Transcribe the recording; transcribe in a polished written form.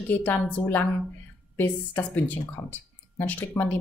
Geht dann so lang, bis das Bündchen kommt. Und dann strickt man die